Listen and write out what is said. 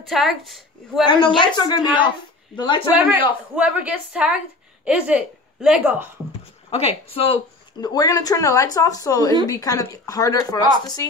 Tagged. Whoever And the lights are gonna be off. The lights are gonna be off. Whoever gets tagged is it Lego. Okay, so we're gonna turn the lights off so it'll be kind of harder for us to see.